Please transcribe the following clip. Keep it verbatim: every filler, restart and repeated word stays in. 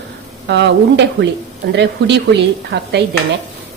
ಆ, ಉಂಡೆ ಹುಳಿ, ಅಂದರೆ ಹುಡಿ ಹುಳಿ ಹಾಕ್ತಾ ಇದ್ದೇನೆ.